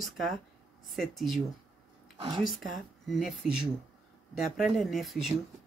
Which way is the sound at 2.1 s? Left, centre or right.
Centre.